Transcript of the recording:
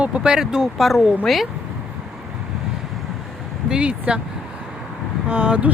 Попереду пароми. Дивіться, дуже.